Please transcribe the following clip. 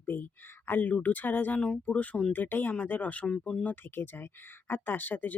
আর ludo ছাড়া যেন পুরো সন্ধ্যেটাই আমাদের অসম্পূর্ণ থেকে যায়। আর তার সাথে।